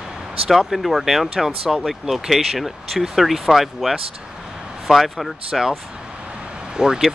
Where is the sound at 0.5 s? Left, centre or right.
Centre.